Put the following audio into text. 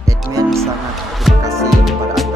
Admin sangat terima kasih kepada anda.